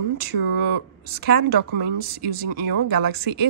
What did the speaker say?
To scan documents using your Galaxy.